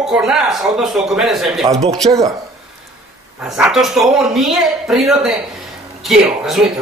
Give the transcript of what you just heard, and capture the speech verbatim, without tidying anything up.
Oko nas, odnosno oko mene zemlje. A zbog čega? Pa zato što on nije prirodne tijelo, razumijete?